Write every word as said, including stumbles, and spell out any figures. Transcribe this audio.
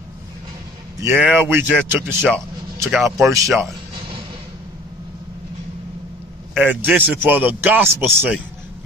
Yeah, we just took the shot. Took our first shot. And this is for the gospel's sake.